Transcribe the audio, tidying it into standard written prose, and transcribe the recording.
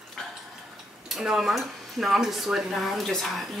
No, am I? No, I'm just sweating. No, I'm just hot.